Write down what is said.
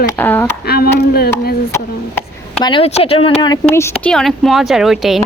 আমার মেজাজ গরম। মানে হচ্ছে এটা মানে অনেক মিষ্টি, অনেক মজার, ওইটাই।